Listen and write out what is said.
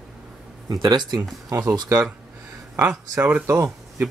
Interesting. Vamos a buscar. Ah, se abre todo. Yo